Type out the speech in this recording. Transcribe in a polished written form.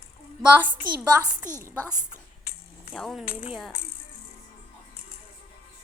Basti, Basti, Basti. Ya oğlum yürü ya.